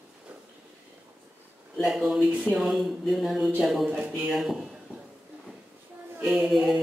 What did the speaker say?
La convicción de una lucha compartida.